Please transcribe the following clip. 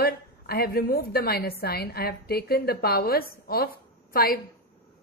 I have removed the minus sign. I have taken the powers of 5.